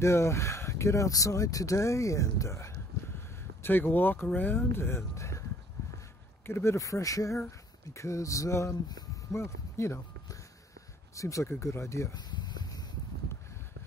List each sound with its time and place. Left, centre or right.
0.0 s speech: left
3.6 s speech: left
6.4 s speech: left
8.8 s a sound: left
9.3 s speech: left
12.2 s a sound: left